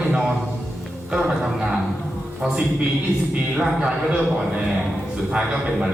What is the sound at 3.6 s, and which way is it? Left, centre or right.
Speech, centre.